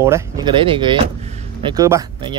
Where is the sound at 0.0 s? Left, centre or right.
Centre.